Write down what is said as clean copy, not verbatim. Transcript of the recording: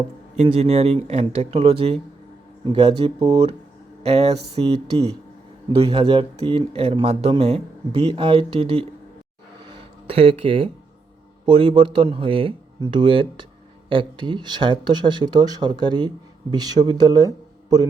Engineering and Technology, Gazipur ACT 2003 এর মাধ্যমে বিআইটিডি থেকে পরিবর্তন হয়ে ডুয়েট একটি স্বায়ত্তশাসিত সরকারি বিশ্ববিদ্যালয়ে পরিণত।